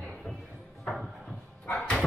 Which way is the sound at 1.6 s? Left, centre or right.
Left.